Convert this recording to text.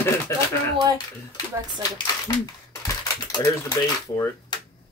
Throw it away. Be back a second. All right, here's the base for it.